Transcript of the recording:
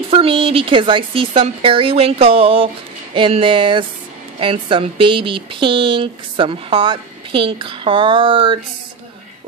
For me, because I see some periwinkle in this and some baby pink, some hot pink hearts.